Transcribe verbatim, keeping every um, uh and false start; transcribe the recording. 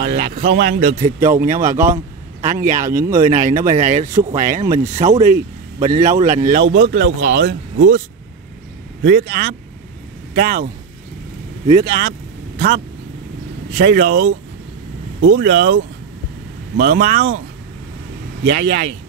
Là không ăn được thịt chồn nha bà con. Ăn vào những người này nó bây giờ sức khỏe mình xấu đi, bệnh lâu lành lâu bớt lâu khỏi. Good. Huyết áp cao, huyết áp thấp, say rượu, uống rượu, mỡ máu, dạ dày.